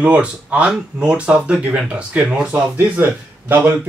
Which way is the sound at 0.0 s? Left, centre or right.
Centre.